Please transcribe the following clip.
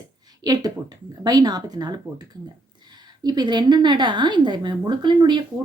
8 போட்டுக்குங்க, பை 44 போட்டுக்குங்க. இப்போ இதில் என்னென்னடா, இந்த முழுக்களினுடைய